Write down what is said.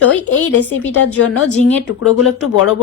এই রেসিপিটার জন্য ঝিঙের টুকরোগুলো একটু বড়।